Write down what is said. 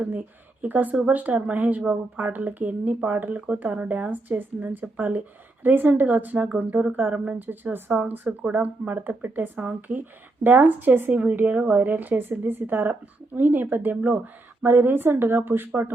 ఇక super star Mahesh Babu పాటలకి ఎన్ని పాటలకు తాను డ్యాన్స్ చేసిందని చెప్పాలి. రీసెంట్గా వచ్చిన గుంటూరు కారం నుంచి వచ్చిన సాంగ్స్ కూడా మడత పెట్టే సాంగ్కి డ్యాన్స్ చేసి వీడియోలో వైరల్ చేసింది సితార. ఈ నేపథ్యంలో మరి రీసెంట్గా పుష్ప.